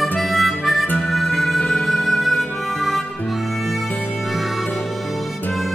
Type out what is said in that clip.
(no speech)